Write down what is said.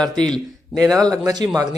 येईल. नैनाला लग्नाची मागणी.